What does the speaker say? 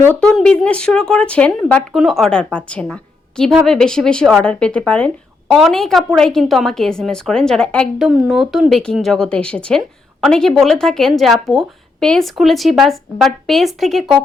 নতুন বিজনেস শুরু করেছেন বাট কোনো অর্ডার পাচ্ছেন না, কিভাবে বেশি বেশি অর্ডার পেতে পারেন? অনেক আপুরাই কিন্তু আমাকে SMS করেন যারা একদম নতুন বেকিং জগতে এসেছেন। অনেকে বলে থাকেন যে আপু পেজ খুলেছি বাট পেজ থেকে।